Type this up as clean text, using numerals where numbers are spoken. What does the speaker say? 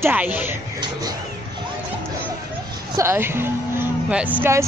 Day. So, let's go.